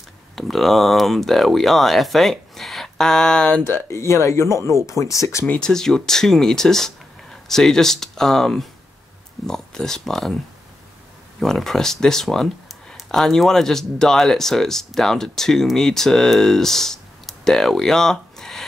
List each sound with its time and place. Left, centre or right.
0.4 s speech: centre
3.6 s speech: left
5.6 s speech: centre